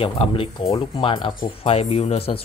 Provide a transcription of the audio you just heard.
Dòng âm ly cổ Luxman Accuphase Pioneer.